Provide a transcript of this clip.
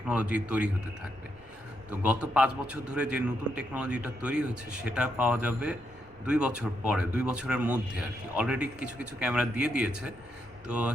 Technology তৈরি হতে থাকবে। তো গত 5 বছর ধরে যে নতুন টেকনোলজিটা তৈরি হয়েছে সেটা পাওয়া যাবে 2 বছর পরে, 2 বছরের মধ্যে আর কি। অলরেডি কিছু কিছু ক্যামেরা দিয়ে দিয়েছে। তো।